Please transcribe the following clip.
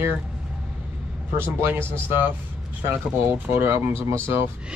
Here for some blankets and stuff. Just found a couple old photo albums of myself.